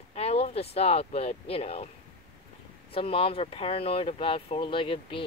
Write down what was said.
I love this dog, but, you know, some moms are paranoid about four-legged beings.